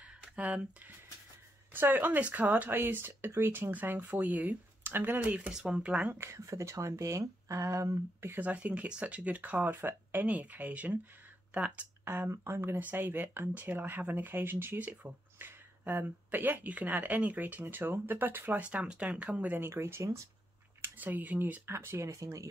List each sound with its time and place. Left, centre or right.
0.2 s a sound: centre
1.7 s speech: right
6.1 s speech: right
8.4 s speech: centre
12.0 s speech: right
20.8 s speech: right
21.6 s speech: right